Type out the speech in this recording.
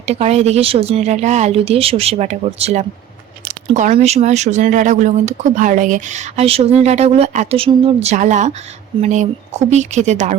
একটা কড়াই এদিকে সজনে ডাঁটা আলু দিয়ে সর্ষে বাটা করছিলাম। গরমের সময় সজনে ডাঁটাগুলো কিন্তু খুব ভালো লাগে। আর সজনে ডাঁটাগুলো এত সুন্দর জ্বালা, মানে খুবই খেতে দারুণ।